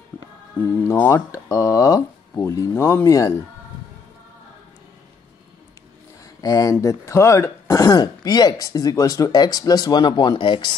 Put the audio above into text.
Not a polynomial. And the third, px is equals to x plus 1 upon x.